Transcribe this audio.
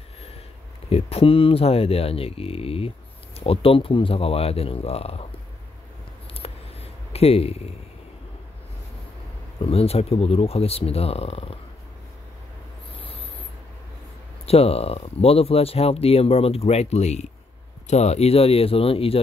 품사에 대한 얘기. 어떤 품사가 와야 되는가. 오케이. 그러면 살펴보도록 하겠습니다. 자, mud flats help the environment greatly. 자, 이 자리에서는 이 자리.